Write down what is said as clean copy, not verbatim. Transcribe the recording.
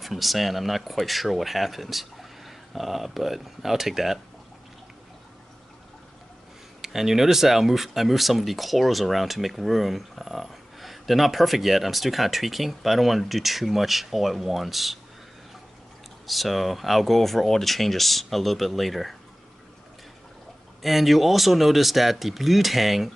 From the sand. I'm not quite sure what happened, but I'll take that. And you notice that I moved some of the corals around to make room. They're not perfect yet. I'm still kind of tweaking, but I don't want to do too much all at once. So I'll go over all the changes a little bit later. And you also notice that the blue tang